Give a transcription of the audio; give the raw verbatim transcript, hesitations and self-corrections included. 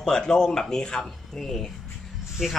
เปิดโล่งแบบนี้ครับ นี่ นี่ครับ